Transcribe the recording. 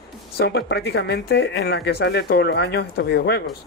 Son pues prácticamente en las que sale todos los años estos videojuegos.